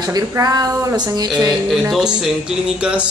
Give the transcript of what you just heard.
Javier Prado, los han hecho en una Dos en clínicas.